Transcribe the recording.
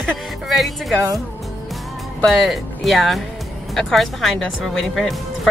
Ready to go. But yeah, a car's behind us. We're waiting for